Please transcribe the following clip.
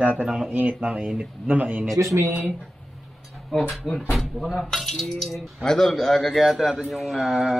Natin ng mainit na mainit na mainit. Excuse me. Oh, yun. Buka na. Mga idol, gagayatin natin yung